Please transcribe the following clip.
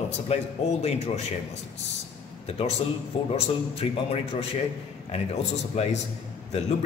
Supplies all the interossei muscles, the dorsal, 4 dorsal, 3 palmar interossei, and it also supplies the lumbrical.